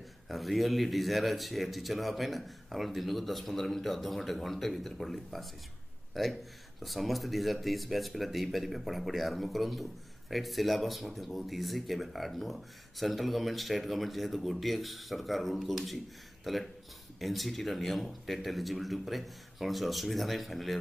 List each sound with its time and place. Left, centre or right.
0.3 s speech: centre